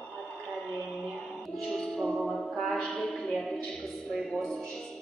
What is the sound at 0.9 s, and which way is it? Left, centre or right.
Music, centre.